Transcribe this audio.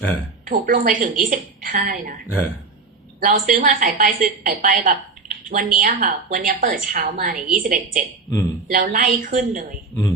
ทุบลงไปถึง25เลยนะ เราซื้อมาขายไปซื้อขายไปแบบวันนี้ค่ะ วันนี้เปิดเช้ามาเนี่ย21.7แล้วไล่ขึ้นเลย